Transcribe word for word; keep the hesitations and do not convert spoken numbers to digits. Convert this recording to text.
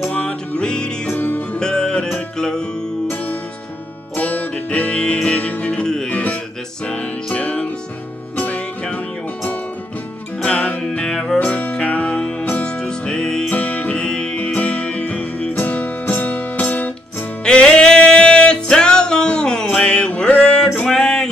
Want to greet you, heard it close. For the day the sun shines, make on your heart and never comes to stay. It's a lonely world when.